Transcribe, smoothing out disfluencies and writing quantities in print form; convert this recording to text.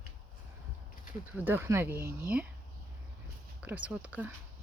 Тут вдохновение. Красотка.